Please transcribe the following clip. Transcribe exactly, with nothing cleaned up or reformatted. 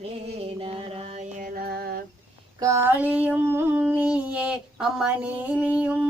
நாராயணா. காளியும் நீயே அம்மா நீலியும்.